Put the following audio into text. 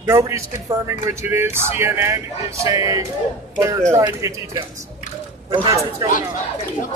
Nobody's confirming which it is. CNN is saying they're trying to get details. But that's what's going on.